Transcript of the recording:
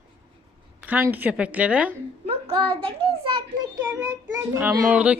Hangi köpeklere? Bak oradaki saklı köpekleri. Ama orada.